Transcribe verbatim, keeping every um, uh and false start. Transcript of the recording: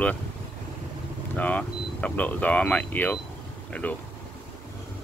Luôn. Đó, tốc độ gió mạnh yếu đầy đủ.